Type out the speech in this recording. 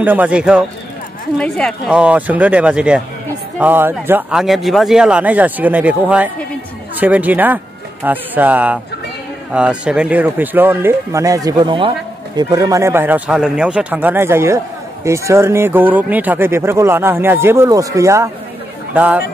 सोंदों बाजैखौ? सोंनाय जायाखै। अ सोंदो दे बाजै दे। अ आंनिया बिबाजैया लानाय जासिगोन नै बेखौहाय। 70 ना? आচ্ছা, 70 रुपिसल' अनलि, माने जेबो नङा बेफोरो, माने बाहेरायाव साहा लोंनायावसो थांगारनाय जायो। इसोरनि गौरबनि थाखाय बेफोरखौ लाना होनाया जेबो लस गैया दा।